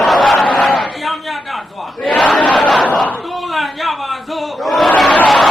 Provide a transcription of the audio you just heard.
တရားမျှတစွာ တရားမျှတစွာ တွန်းလှန်ကြပါစို့။